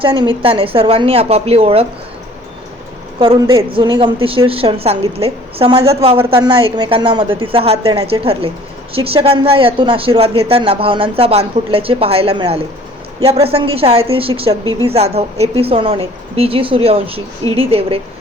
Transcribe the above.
निमित्ताने सर्वांनी आपापली ओळख करून देत जुने गमतीशीर क्षण सांगितले. समाजात वावरताना एकमेकांना मदतीचा हात देण्याचे ठरले. शिक्षकांचा यातून आशीर्वाद घेताना भावनांचा बांध फुटल्याचे पाहायला मिळाले. या प्रसंगी शाळेतील शिक्षक B. B. Jadhav, A. P. Sonawane, B. G. Suryavanshi, E. D. Deore.